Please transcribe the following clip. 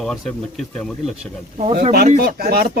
पवारसाहेब नक्कीच त्यामध्ये लक्ष घालतील. पवार.